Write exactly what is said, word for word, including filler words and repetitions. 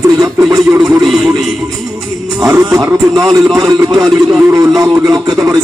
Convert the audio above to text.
എട്ട് മണിയോടുകൂടി അറുപത്തിനാലിൽ പരം ഇറ്റാലിയൻ യൂറോ ലാപ്പുകൾ കഥ.